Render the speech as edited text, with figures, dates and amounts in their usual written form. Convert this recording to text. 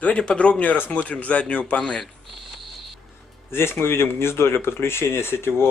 Давайте подробнее рассмотрим заднюю панель. Здесь мы видим гнездо для подключения сетевого